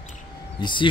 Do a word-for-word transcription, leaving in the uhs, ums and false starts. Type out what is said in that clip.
Ici,